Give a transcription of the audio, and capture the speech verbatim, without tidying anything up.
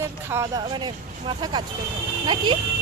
খাওয়া দাওয়া মানে মাথা কাজ করবে না। নাকি?